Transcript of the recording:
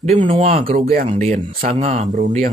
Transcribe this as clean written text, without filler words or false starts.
Di menua Gerugang din, Sanga berunding.